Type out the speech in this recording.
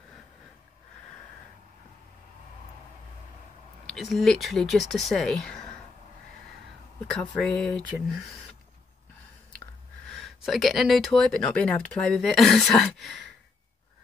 It's literally just to see the coverage and so getting a new toy but not being able to play with it. So.